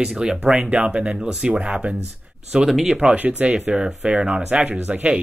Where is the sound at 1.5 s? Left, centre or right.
Right.